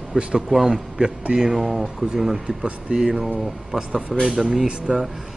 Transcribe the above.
Questo qua è un piattino così, un antipastino, pasta fredda mista.